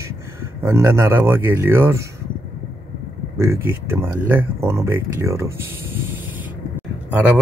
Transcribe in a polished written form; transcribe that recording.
Önden araba geliyor. Büyük ihtimalle onu bekliyoruz. Araba.